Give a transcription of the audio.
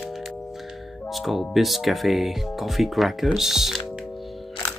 It's called Biscafe Coffee Crackers.